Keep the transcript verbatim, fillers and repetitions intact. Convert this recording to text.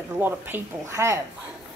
A lot of people have.